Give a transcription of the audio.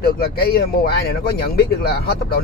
Được là cái Mobileye này nó có nhận biết được là hết tốc độ.